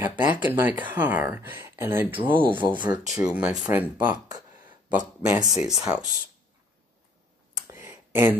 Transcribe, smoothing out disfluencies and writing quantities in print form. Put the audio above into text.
Got back in my car and I drove over to my friend Buck Massey's house. And